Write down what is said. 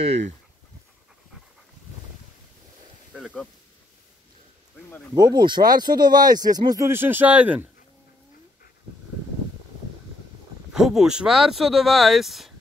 Belle, komm. Bobo, schwarz oder weiß? Jetzt musst du dich entscheiden. Bobo, schwarz oder weiß?